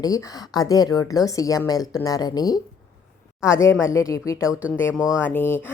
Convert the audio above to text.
అదే రోడ్లో సీఎం వెళ్తున్నారని, అదే మళ్ళీ రిపీట్ అవుతుందేమో అని.